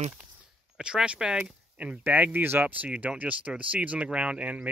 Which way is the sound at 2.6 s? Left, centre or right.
Right.